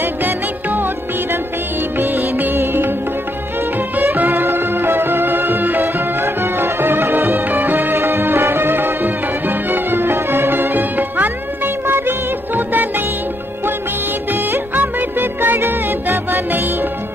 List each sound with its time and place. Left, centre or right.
0.0 s music: right
2.0 s music: right
3.9 s music: right
14.3 s music: right